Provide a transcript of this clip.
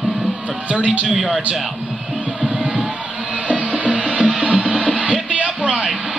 From 32 yards out. Hit the upright.